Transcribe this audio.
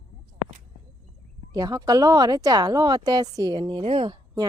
เดี๋ยวเฮาก็รอเด้อจ้ะ รอแต่สิอันนี้เด้อ หญ้